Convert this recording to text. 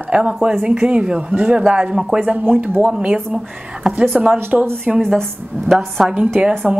É uma coisa incrível, de verdade, uma coisa muito boa mesmo. A trilha sonora de todos os filmes da saga inteira são